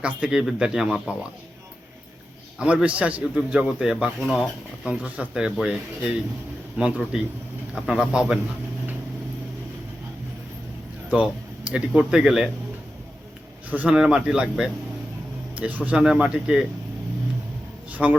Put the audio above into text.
কাছ থেকে এই বিদ্যাটি আমার পাওয়া। আমার বিশ্বাস ইউটিউব জগতে বা কোনো তন্ত্রশাস্ত্রের বইয়ে এই মন্ত্রটি আপনারা পাবেন না। তো এটি করতে গেলে শ্মশানের মাটি লাগবে। এই শ্মশানের মাটিকে সংগ্রহ।